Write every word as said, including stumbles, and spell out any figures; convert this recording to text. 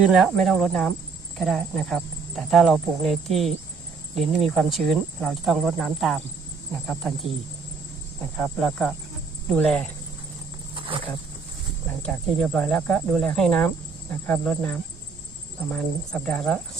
ชื้นแล้วไม่ต้องรดน้ำก็ได้นะครับ แต่ถ้าเราปลูกในที่ ดินที่มีความชื้น เราจะต้องรดน้ำตามนะครับ ทันที นะครับ แล้วก็ ดูแล นะครับ หลังจากที่เรียบร้อยแล้วก็ดูแลให้น้ำนะครับรดน้ำ ประมาณสัปดาห์ละ